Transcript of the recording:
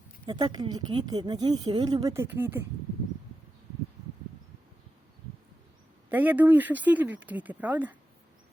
Я так люблю квіти. Надіюсь, і ви любите квіти. Та я думаю, що всі люблять квіти, правда?